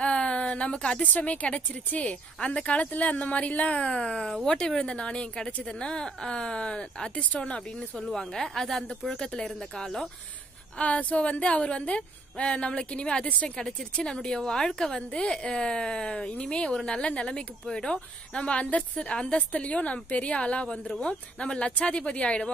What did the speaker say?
நமக்கு அதிர்ஷ்டமே கிடைச்சிருச்சு. அந்த காலத்துல அந்த மாதிரிலாம் ஓட்டை விழுந்த நாணயம் கிடைச்சதுன்னா அதிர்ஷ்டம் அப்படின்னு சொல்லுவாங்க. அது அந்த புழக்கத்துல இருந்த காலம். ஸோ வந்து அவர் வந்து நம்மளுக்கு இனிமே அதிர்ஷ்டம் கிடைச்சிருச்சு, நம்மளுடைய வாழ்க்கை வந்து இனிமே ஒரு நல்ல நிலைமைக்கு போயிடும், நம்ம அந்தஸ்துலயும் நம்ம பெரிய ஆளா வந்துருவோம், நம்ம லட்சாதிபதி ஆயிடுவோம்.